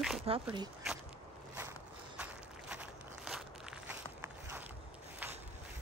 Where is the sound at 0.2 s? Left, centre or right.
Centre.